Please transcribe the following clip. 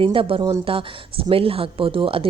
ಬರುವಂಥ ಸ್ಮೆಲ್ ಆಗ್ಬೋದು.